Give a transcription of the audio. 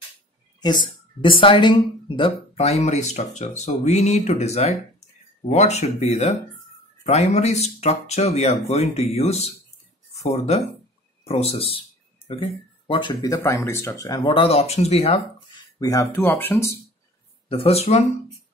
is deciding the primary structure. So we need to decide what should be the primary structure we are going to use for the process. Okay, what should be the primary structure and what are the options we have? We have two options. The first one,